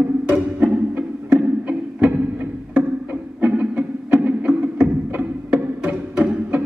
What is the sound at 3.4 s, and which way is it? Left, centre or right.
Music, right.